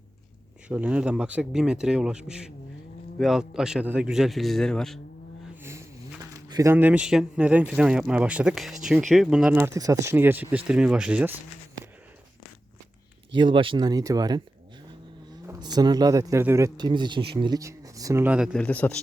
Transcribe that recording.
Şöyle nereden baksak 1 metreye ulaşmış. Ve aşağıda da güzel filizleri var. Fidan demişken neden fidan yapmaya başladık? Çünkü bunların artık satışını gerçekleştirmeye başlayacağız. Yılbaşından itibaren sınırlı adetlerde ürettiğimiz için şimdilik sınırlı adetlerde satış.